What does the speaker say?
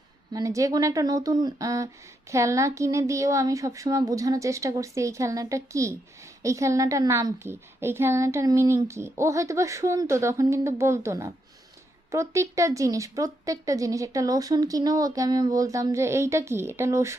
মানে যে কোনো একটা নতুন খেলনা কিনে দিয়েও আমি সবসময় বোঝানোর চেষ্টা করছি এই খেলনাটা কি, এই খেলনাটার নাম কি, এই খেলনাটার মিনিং কি। ও হয়তো বা শুনতো তখন, কিন্তু বলতো না। প্রত্যেকটা জিনিস, একটা লোশন কিনেও ওকে আমি বলতাম যে এইটা কি, এটা লোশন।